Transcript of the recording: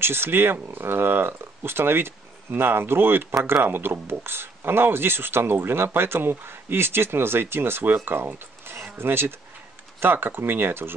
Числе установить на Android программу Dropbox. Она вот здесь установлена, поэтому и, естественно, зайти на свой аккаунт. Значит, так как у меня это уже